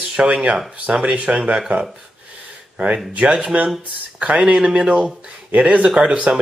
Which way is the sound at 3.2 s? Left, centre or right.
Right.